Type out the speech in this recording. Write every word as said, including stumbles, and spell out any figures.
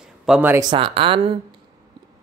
Pemeriksaan.